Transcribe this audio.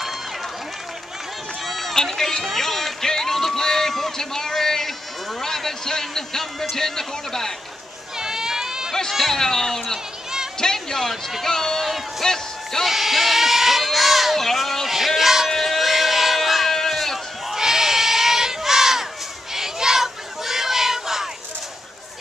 An 8-yard gain on the play for Tamari Robinson, number 10, the quarterback. First down, 10 yards to go, West Johnston Wildcats. Stand up and yell for the blue and white.